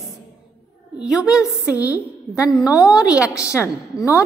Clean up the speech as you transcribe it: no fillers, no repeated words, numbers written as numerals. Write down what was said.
You will see the no reaction. No.